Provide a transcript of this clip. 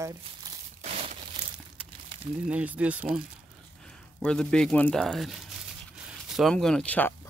And then there's this one where the big one died. So I'm going to chop.